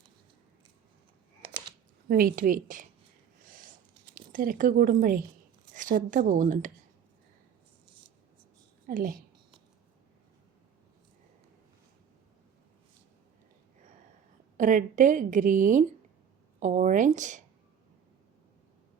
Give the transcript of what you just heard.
Wait wait, തിരക്ക് കൂടുമ്പോഴേ ശ്രദ്ധ പോകുന്നുണ്ട് അല്ലേ? Red, green, orange.